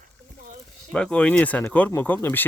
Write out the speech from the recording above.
Bak oynuyor seni. Korkma korkma, bir şey.